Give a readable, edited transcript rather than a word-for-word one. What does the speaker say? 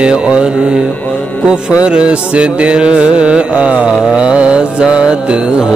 और कुफर से दिल आज़ाद।